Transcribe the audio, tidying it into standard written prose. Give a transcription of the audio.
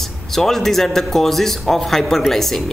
So all these are the causes of hyperglycemia.